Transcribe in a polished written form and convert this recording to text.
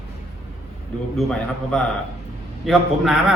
ดูใหม่นะครับเพราะว่า นี่ครับผมหนามาก